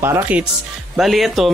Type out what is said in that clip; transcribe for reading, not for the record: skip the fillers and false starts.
Parakeets. Bali ito,